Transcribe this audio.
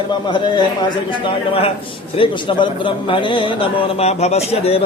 నమః. హరే నమః. శ్రీకృష్ణాయ నమః. శ్రీకృష్ణ పరబ్రహ్మణే నమో నమః. భవస్య దేవ.